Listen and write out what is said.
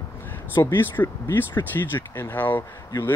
So be strategic in how you live.